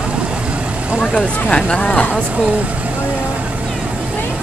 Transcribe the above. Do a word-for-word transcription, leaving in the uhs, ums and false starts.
Oh my god, it's a cat in the hat. That's cool. Oh yeah.